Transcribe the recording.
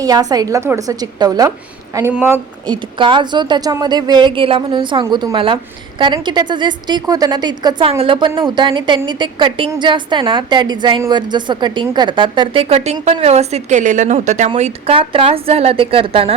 या साईडला थोडंसं चिकटवलं आणि मग इतका जो त्याच्यामध्ये वेळ गेला म्हणून सांगू तुम्हाला, कारण की त्याचं जे स्टिक होतं ना ते इतकं चांगलं पण नव्हतं आणि त्यांनी ते कटिंग जे असतं ना त्या डिझाईनवर जसं कटिंग करतात तर ते कटिंग पण व्यवस्थित केलेलं नव्हतं, त्यामुळे इतका त्रास झाला ते करताना.